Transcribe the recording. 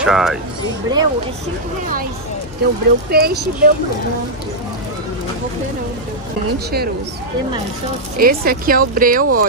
O breu é R$ 5. Tem o breu peixe e breu bruto. Muito cheiroso. Tem mais? Esse aqui é o breu, ó.